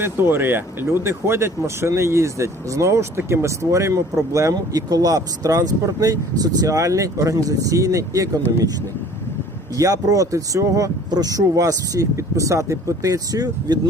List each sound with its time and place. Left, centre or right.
0.0 s speech: right
8.4 s speech: left
9.7 s speech: right